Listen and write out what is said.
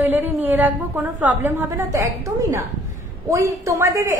Jewellery নিয়ে রাখবো, কোনো প্রবলেম হবে না তো? একদমই না। ওই তোমাদের।